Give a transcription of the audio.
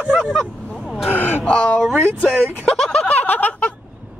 Oh, retake.